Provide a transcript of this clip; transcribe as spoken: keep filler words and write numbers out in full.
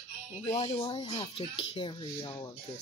Why do I have to carry all of this?